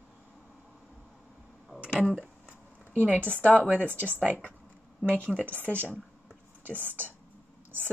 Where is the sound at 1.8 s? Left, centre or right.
Centre.